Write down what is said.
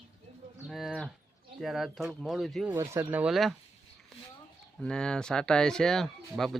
અને અત્યારે આજ થોડુંક મોડું થયું વરસાદને બોલે અને સાટા છે બાપુ.